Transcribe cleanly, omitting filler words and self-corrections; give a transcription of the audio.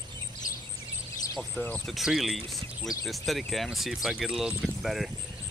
of the tree leaves with the Steadicam and see if I get a little bit better.